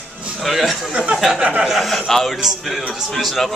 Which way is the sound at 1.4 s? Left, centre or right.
Right.